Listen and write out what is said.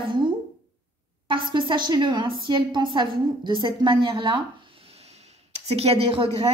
Vous, parce que sachez-le, hein, si elle pense à vous de cette manière-là, c'est qu'il y a des regrets.